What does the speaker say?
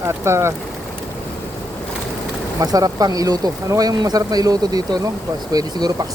At masarap pang iluto. Ano kayang masarap na iluto dito, no? Pwede siguro.